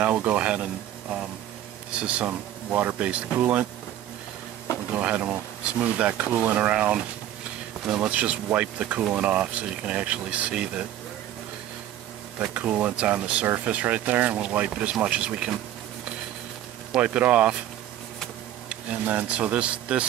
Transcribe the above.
Now we'll go ahead and this is some water-based coolant. We'll go ahead and we'll smooth that coolant around, and then let's just wipe the coolant off so you can actually see that that coolant's on the surface right there, and we'll wipe it as much as we can wipe it off. And then so this